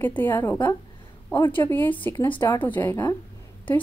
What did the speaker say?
के तैयार होगा। और जब ये सिकना स्टार्ट हो जाएगा तो।